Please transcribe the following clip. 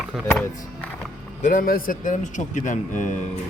Evet. Dremel setlerimiz çok giden.